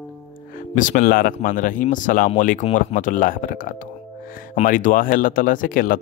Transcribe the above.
बिस्मिल्लाहिर्रहमानिर्रहीम। अस्सलामु अलैकुम वरहमतुल्लाहि वबरकातुहू। हमारी दुआ है अल्लाह ताला से कि अल्लाह।